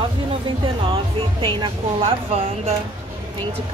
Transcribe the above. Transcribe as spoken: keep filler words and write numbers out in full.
nove reais e noventa e nove centavos, tem na cor lavanda, tem de